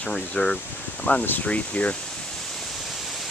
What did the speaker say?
Reserve. I'm on the street here.